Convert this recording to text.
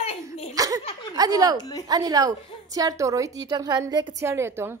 Ani lo, ani lo. Chhiar tawh rawh i tih tang khan le ka chhiar leh tawh ang.